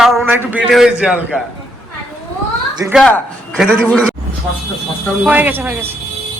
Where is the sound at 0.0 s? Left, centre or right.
Centre.